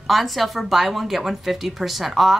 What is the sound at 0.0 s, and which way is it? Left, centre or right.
A woman's voice, centre.